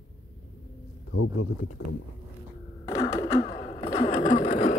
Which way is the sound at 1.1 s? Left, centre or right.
Left.